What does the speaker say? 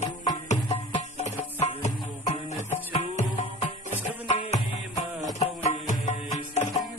Sɣeḍen imeṭṭawen-is.